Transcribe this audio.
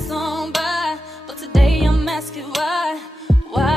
On by, but today I'm asking why.